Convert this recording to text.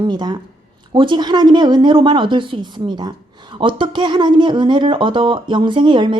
오직 하나님의 은혜로만 얻을 수 있습니다. 어떻게 하나님의 은혜를 얻어 영생의 열매를